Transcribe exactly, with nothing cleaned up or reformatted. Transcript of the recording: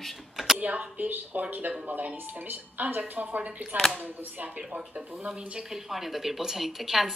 Siyah bir orkide bulmalarını istemiş. Ancak Tom Ford'un kriterlerine uygun siyah bir orkide bulunamayınca Kaliforniya'da bir botanikte kendisi